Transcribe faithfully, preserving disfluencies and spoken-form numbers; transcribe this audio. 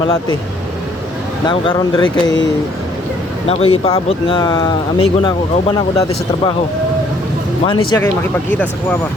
Malate. Na ako karon diri kay na ako ipaabot nga amigo na ako, kauban ako dati sa trabaho. Mani siya kay makipagkita sa kuha ba.